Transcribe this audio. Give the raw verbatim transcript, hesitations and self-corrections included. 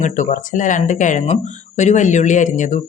ഇട്ടു. കുറച്ചല്ല, രണ്ട് കിഴങ്ങും ഒരു വല്യുള്ളി അരിഞ്ഞതും.